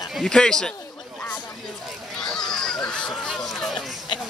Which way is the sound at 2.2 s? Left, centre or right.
Centre.